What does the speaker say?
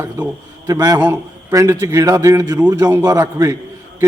رکھ دیو۔ تے میں ہن پنڈ چ گیڑا دین ضرور جاؤں گا رکھوے۔